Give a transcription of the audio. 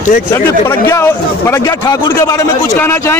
Sir जी, प्रज्ञा ठाकुर के बारे में कुछ कहना चाहेंगे?